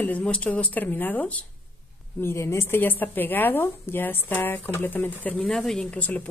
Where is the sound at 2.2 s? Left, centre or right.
Left.